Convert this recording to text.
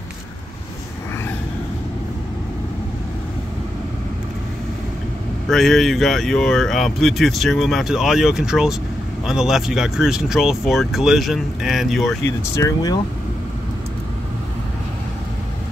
Right here you got your Bluetooth steering wheel mounted audio controls. On the left you got cruise control, forward collision, and your heated steering wheel.